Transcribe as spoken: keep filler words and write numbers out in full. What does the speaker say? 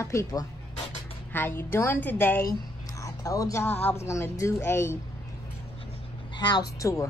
People, how you doing today? I told y'all I was gonna do a house tour.